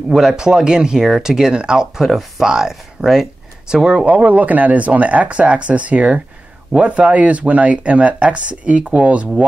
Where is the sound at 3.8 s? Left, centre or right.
Right.